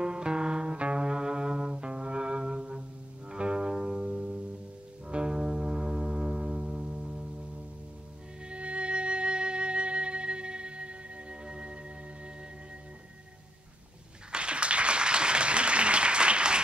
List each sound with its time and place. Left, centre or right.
0.0 s music: right
8.5 s music: right
14.3 s applause: right